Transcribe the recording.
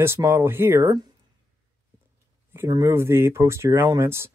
This model here, you can remove the posterior elements.